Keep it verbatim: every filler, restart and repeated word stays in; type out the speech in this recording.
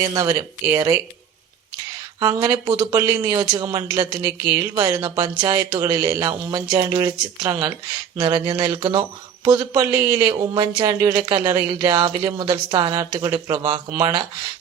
പറയുന്നവരും ഏറെ. അങ്ങനെ പുതുപ്പള്ളി നിയോജക മണ്ഡലത്തിന്റെ കീഴിൽ വരുന്ന പഞ്ചായത്തുകളിലെല്ലാം ഉമ്മൻചാണ്ടിയുടെ ചിത്രങ്ങൾ നിറഞ്ഞു നിൽക്കുന്നു. പുതുപ്പള്ളിയിലെ ഉമ്മൻചാണ്ടിയുടെ കല്ലറയിൽ രാവിലെ മുതൽ സ്ഥാനാർത്ഥികളുടെ പ്രവാഹമാണ്.